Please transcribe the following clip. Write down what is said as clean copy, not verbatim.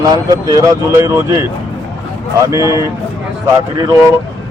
दिनांक 13 जुलै रोजी आम्ही साक्री रोड.